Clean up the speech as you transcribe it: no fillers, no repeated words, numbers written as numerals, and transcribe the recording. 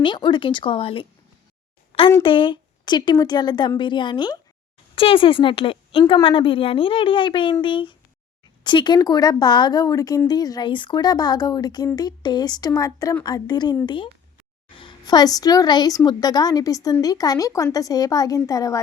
ఉడికించుకోవాలి. అంతే, చిట్టి ముత్యాల దమ్ బిర్యానీ చేసేసినట్లే. ఇంకా మన బిర్యానీ రెడీ అయిపోయింది. చికెన్ కూడా బాగా ఉడికింది, రైస్ కూడా బాగా ఉడికింది, టేస్ట్ మాత్రం అదిరింది. ఫస్ట్లో రైస్ ముద్దగా అనిపిస్తుంది, కానీ కొంతసేపు ఆగిన తర్వాత.